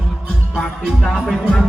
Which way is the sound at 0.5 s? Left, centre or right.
Centre.